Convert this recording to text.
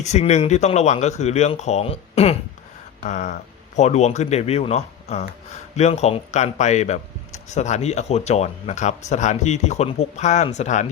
อีกสิ่งหนึ่งที่ต้องระวังก็คือเรื่องของ พอดวงขึ้น Devil เนาะ เรื่องของการไปแบบสถานที่อโคจรนะครับ สถานที่ที่คนพลุกพล่านสถาน